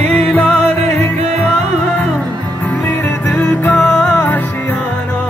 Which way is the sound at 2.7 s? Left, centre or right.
Left.